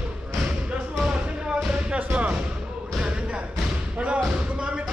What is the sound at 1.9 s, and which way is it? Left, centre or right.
Music, right.